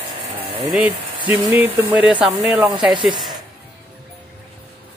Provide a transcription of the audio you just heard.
Nah, ini Jimny Tumere Samne long sizes.